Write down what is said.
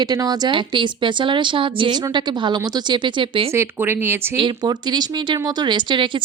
কেটে নেওয়া যায়। একটি স্প্যাচুলারের সাহায্যে মিশ্রণটাকে ভালো মতো চেপে চেপে সেট করে নিয়েছি। এরপর 30 মিনিটের মতো রেস্টে রেখে।